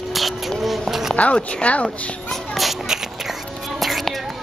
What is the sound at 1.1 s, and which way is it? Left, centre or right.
Speech, left.